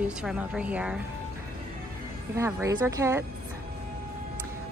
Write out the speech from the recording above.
Choose from over here. You even have razor kits.